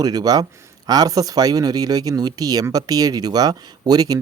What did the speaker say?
രൂപ. RSS 5-ന് ഒരു കിലോയ്ക്ക് 187 രൂപ. ഒരു.